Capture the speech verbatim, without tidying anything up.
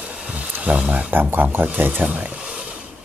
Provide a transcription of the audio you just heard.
เรามาทำความเข้าใจใช่ไหม